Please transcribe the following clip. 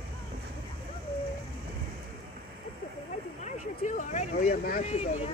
Hi to Marsha too, all right. Oh yeah, Marsha's over.